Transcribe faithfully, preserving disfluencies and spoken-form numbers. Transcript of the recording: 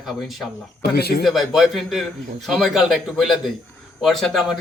দেখাবো ইনশাল্লাহ। মানে দিছে ভাই, বয়ফ্রেন্ডের সময়কালটা একটু বইলা দেই। ওর সাথে আমার।